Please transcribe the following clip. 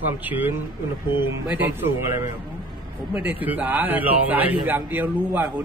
ความชื้นอุณหภูมิ ไม่ได้ ความสูงอะไรไหมครับ ผมไม่ได้ศึกษา คือลอง ศึกษาอยู่อย่างเดียวรู้ว่า